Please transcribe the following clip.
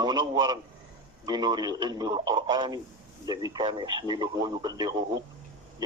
منورا بنور العلم والقرآن الذي كان يحمله ويبلغه.